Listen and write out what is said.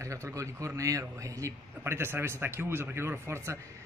Arrivato il gol di Cornero e lì la partita sarebbe stata chiusa perché loro forza.